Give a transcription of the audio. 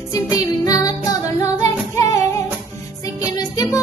Sin ti nada, todo lo dejé. Sé que no es tiempo.